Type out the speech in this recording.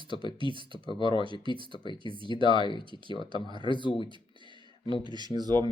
Підступи, ворожі підступи, які з'їдають, які от там гризуть внутрішню, зовнішню.